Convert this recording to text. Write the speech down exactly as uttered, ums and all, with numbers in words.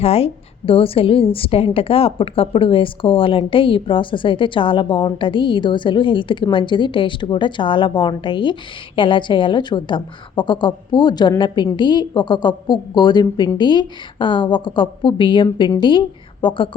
Hi, దోశలు ఇన్స్టెంట్గా అప్పటికప్పుడు వేసుకోవాలంటే ఈ ప్రాసెస్ అయితే చాలా బాగుంటుంది. ఈ దోశలు హెల్త్కి మంచిది, టేస్ట్ కూడా చాలా బాగుంటాయి. ఎలా చేయాలో చూద్దాం. ఒక కప్పు జొన్న పిండి, ఒక కప్పు గోధుమ పిండి, ఒక కప్పు బియ్యం పిండి, ఒక.